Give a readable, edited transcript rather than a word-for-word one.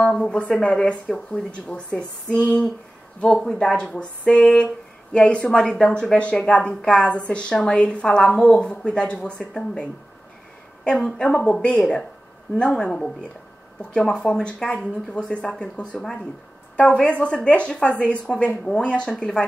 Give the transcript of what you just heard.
Amo, você merece que eu cuide de você sim, vou cuidar de você. E aí, se o maridão tiver chegado em casa, você chama ele e fala: amor, vou cuidar de você também. É uma bobeira? Não é uma bobeira, porque é uma forma de carinho que você está tendo com seu marido. Talvez você deixe de fazer isso com vergonha, achando que ele vai